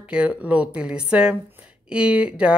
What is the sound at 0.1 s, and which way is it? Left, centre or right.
Speech, centre.